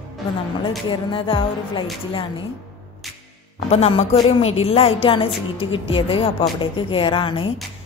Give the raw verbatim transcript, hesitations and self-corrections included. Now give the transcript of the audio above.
അപ്പോൾ നമ്മൾ കയറുന്നത് ആ ഒരു ഫ്ലൈറ്റിലാണ്. അപ്പോൾ നമുക്കൊരു മിഡിലായിട്ടാണ് സീറ്റ് കിട്ടിയത്. അപ്പോൾ അവിടേക്ക് കയറാണ്.